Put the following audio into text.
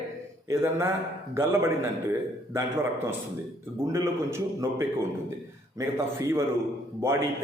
ఏదన్నా గల్లబడిందంటే దాంట్లో రక్తం వస్తుంది. గుండెల్లో కొంచెం నొప్పి ఎక్కువ ఉంటుంది. మిగతా ఫీవరు, బాడీ.